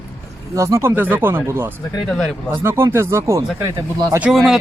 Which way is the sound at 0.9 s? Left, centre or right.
Right.